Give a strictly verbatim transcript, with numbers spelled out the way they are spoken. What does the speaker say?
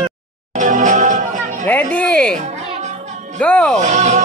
Ready? Go!